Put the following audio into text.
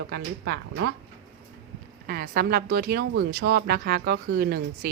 ยวกันหรือเปล่าเนาะ สำหรับตัวที่น้องหวึงชอบนะคะก็คือ